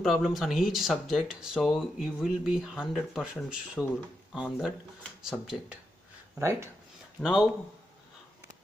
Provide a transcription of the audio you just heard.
Problems on each subject, so you will be 100% sure on that subject, right? Now.